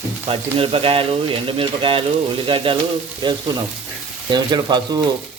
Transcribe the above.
పచ్చిమిరపకాయలు, ఎండుమిరపకాయలు, ఉల్లిగడ్డలు వేసుకున్నాం. చెంచాడు పసుపు.